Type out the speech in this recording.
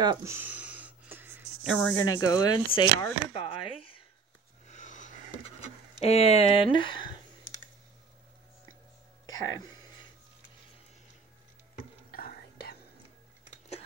Up. And we're gonna go and say our goodbye. And okay. All right.